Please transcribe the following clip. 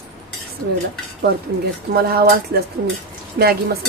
सगळ्याला परतून घ्यायचं. तुम्हाला हवा असल्यास तुम्ही मॅगी मसाला.